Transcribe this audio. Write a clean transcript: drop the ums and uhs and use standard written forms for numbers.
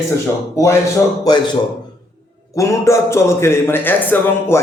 X এর সহগ, Y এর সহগ, ওয়াই এর সহগ, কোনোটা চলকের মানে এক্স এবং ওয়াই।